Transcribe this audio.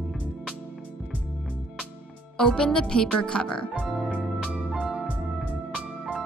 Open the paper cover.